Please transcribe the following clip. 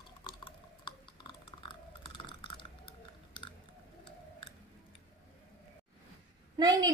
Nah, ini